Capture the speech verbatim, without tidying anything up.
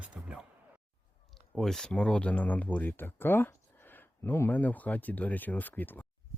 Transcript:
Виставляв. Ось смородина на дворі така. Ну, в мене в хаті, до речі, розквітла.